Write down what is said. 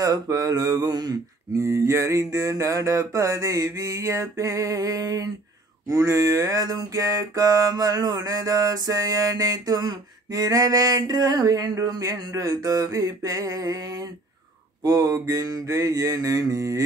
பலவும் நீ அறிந்து நடப்பதை வியப்பேன். உன்னை ஏதும் கேட்காமல் உனதாசை அனைத்தும் நிறைவேற்ற வேண்டும் என்று தவிப்பேன். போகின்ற என நீ.